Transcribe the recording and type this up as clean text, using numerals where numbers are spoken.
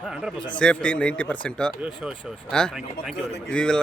100%. Safety 90%. Sure. Huh? Thank you, thank you very much. We will.